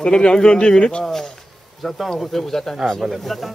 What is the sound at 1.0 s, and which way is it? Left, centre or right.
Speech, centre.